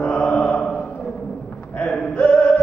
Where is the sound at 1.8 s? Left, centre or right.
Left.